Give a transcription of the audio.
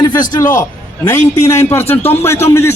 మేనిఫెస్టోలో 99%, 99.